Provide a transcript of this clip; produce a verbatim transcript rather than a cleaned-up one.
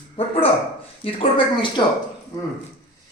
ಕೊಟ್ಬಿಡು. ಇದು ಕೊಡ್ಬೇಕು ನೆಕ್ಸ್ಟು. ಹ್ಞೂ.